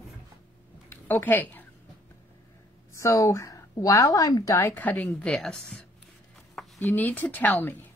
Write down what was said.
Okay, so while I'm die cutting this, you need to tell me.